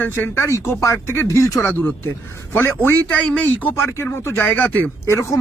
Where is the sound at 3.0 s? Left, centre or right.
Centre.